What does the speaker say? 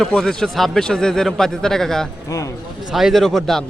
2500 2600 যে যেরকম পাইতেছে না কাকা, সাইজের উপর দাম।